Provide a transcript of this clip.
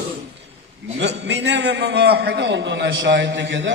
Mümine ve muvahhide olduğuna şahitlik eder.